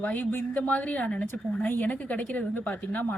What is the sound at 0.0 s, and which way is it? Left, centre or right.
Speech, left.